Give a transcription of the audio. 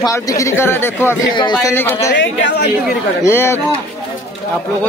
फालतूगिरी कर रहा है, देखो अभी ऐसा नहीं करता ये। आप लोगों।